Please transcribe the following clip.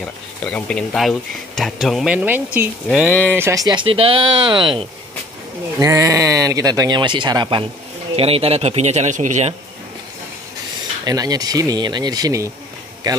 Kalau kamu pengen tahu, Dadong Men Wenci. Nah, swastiastu dong. Nah, kita dongnya masih sarapan. Sekarang kita lihat babinya jalan ya. Enaknya di sini, enaknya di sini.